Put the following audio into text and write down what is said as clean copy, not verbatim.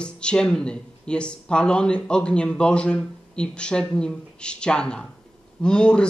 Ciemny, jest palony ogniem Bożym i przed nim ściana. Mur.